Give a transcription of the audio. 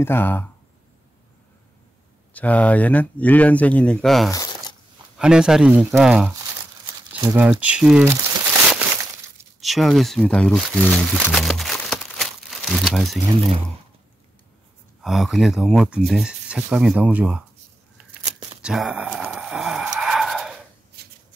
자, 얘는 1년생이니까 한 해살이니까 제가 취하겠습니다. 이렇게 여기서 이렇게 발생했네요. 아, 근데 너무 예쁜데? 색감이 너무 좋아. 자.